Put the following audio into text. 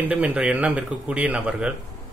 வேண்டும் என்ற எண்ணம் இருக்கக்கூடிய நபர்கள்.